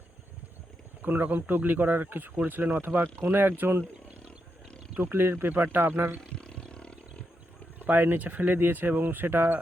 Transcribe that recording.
কোনো রকম টুকলি করার কিছু করেছিলেন, অথবা কোনো একজন টুকলির পেপারটা আপনার পায়ের নিচে ফেলে দিয়েছে এবং সেটা।